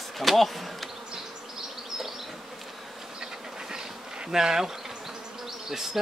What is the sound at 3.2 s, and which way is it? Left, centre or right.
Bee, centre.